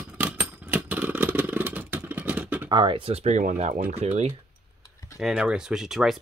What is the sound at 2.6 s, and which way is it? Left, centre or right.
Speech, right.